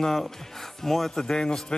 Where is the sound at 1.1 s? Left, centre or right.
Centre.